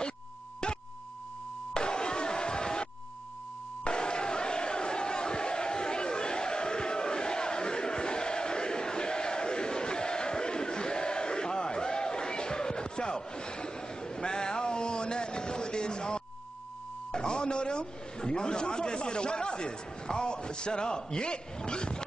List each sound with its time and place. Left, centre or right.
1.7 s music: left
3.8 s crowd: left
17.1 s a man's voice: left